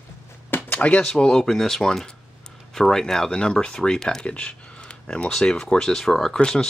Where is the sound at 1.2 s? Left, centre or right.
Centre.